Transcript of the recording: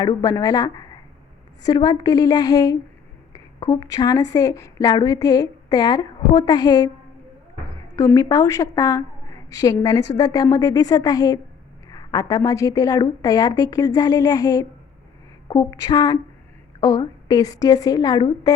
लाडू बनवायला सुरुवात केलेली आहे. खूप छान असे लाडू इथे तयार होत आहेत. तुम्ही पाहू शकता शेंगदाणेसुद्धा त्यामध्ये दिसत आहेत. आता माझे ते लाडू तयार देखील झालेले आहेत. खूप छान टेस्टी असे लाडू तयार.